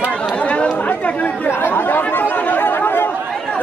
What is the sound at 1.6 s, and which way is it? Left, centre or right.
Chatter, left.